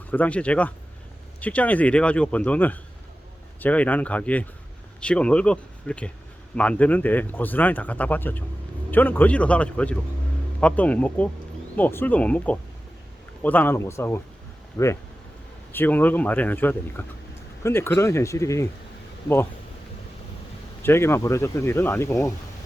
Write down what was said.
그 당시에 제가 직장에서 일해가지고 번 돈을 제가 일하는 가게에 직원 월급 이렇게 만드는데 고스란히 다 갖다 바쳤죠. 저는 거지로 살았죠. 거지로. 밥도 못 먹고 뭐 술도 못 먹고 옷 하나도 못 사고. 왜? 직원 월급 마련해 줘야 되니까. 근데 그런 현실이 뭐 저에게만 벌어졌던 일은 아니고.